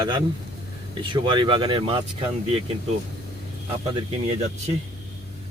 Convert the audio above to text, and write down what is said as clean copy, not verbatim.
বাগান, এই সুপারি বাগানের মাঝখান দিয়ে কিন্তু আপনাদেরকে নিয়ে যাচ্ছি।